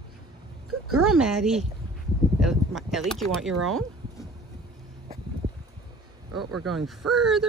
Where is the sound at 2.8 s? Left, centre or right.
Centre.